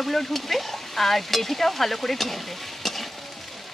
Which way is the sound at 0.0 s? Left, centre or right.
Centre.